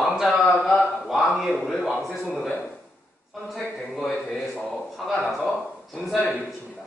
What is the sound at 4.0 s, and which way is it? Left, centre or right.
Speech, left.